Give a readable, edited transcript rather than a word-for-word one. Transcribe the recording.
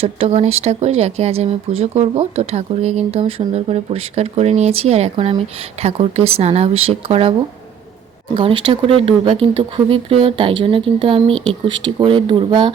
ছোট্ট গণেশ ঠাকুর, যাকে আজ আমি পুজো করব। তো ঠাকুরকে কিন্তু আমি সুন্দর করে পরিষ্কার করে নিয়েছি, আর এখন আমি ঠাকুরকে স্নানাভিষেক করাবো। গণেশ ঠাকুরের দূর্বা কিন্তু খুবই প্রিয়, তাই জন্য কিন্তু আমি 21টি করে দূর্বা।